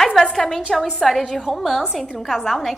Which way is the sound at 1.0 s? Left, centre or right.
Centre.